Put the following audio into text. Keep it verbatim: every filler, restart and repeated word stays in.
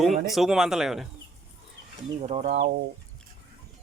สูงสูงประมาณเท่าไหร่ครับเนี่ย นี่ก็เราเรา